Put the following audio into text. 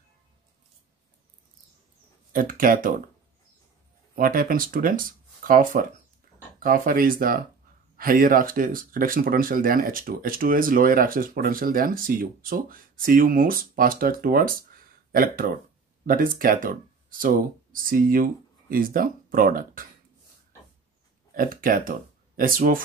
At cathode, what happens, students? Copper. Copper is the higher oxidation reduction potential than H2. H2 is lower oxidation potential than Cu. So Cu moves faster towards electrode, that is cathode. So Cu is the product at cathode. SO4.